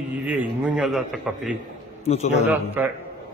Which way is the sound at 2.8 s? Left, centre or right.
Centre.